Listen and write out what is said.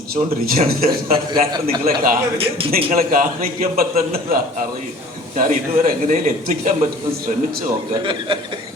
ശ്രമിച്ചുകൊണ്ടിരിക്കുകയാണ്. കാരണം നിങ്ങളെ കാണിക്കുമ്പോൾ തന്നെ അത് അറിയും. ഞാൻ ഇതുവരെ എങ്ങനെയും എത്തിക്കാൻ പറ്റുമെന്ന് ശ്രമിച്ചു നോക്കാം.